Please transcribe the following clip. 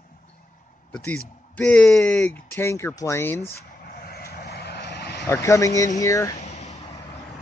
But these big tanker planes are coming in here.